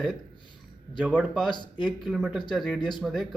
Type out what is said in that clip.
आहेत. जवळपास 1 किलोमीटरच्या रेडियसमध्ये.